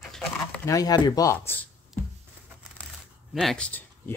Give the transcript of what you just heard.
Now you have your box. Next, you